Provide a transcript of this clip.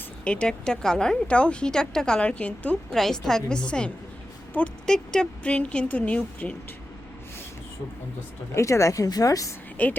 এটা একটা কালার, এটাও হিট একটা কালার কিন্তু, প্রাইস থাকবে সেম। প্রত্যেকটা প্রিন্ট কিন্তু নিউ প্রিন্ট। 750 টাকা। এটা দেখেন ভিউয়ার্স, এটা।